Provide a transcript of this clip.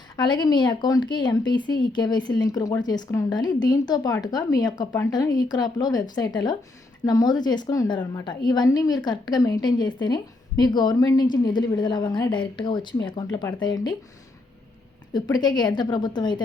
అలాగే మీ అకౌంట్కి MPC eKYC లింక్ను కూడా చేసుకుని ఉండాలి. దీంతో పాటుగా మీ యొక్క పంటను ఈ క్రాప్లో వెబ్సైట్లో నమోదు చేసుకుని ఉండాలన్నమాట. ఇవన్నీ మీరు కరెక్ట్గా మెయింటైన్ చేస్తేనే మీకు గవర్నమెంట్ నుంచి నిధులు విడుదల అవ్వగానే డైరెక్ట్గా వచ్చి మీ అకౌంట్లో పడతాయండి. ఇప్పటికే కేంద్ర ప్రభుత్వం అయితే